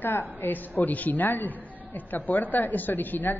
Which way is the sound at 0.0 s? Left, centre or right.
Left.